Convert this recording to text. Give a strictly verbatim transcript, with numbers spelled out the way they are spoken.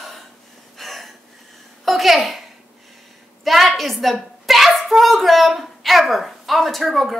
Okay, that is the best program ever. I'm a Turbo Girl.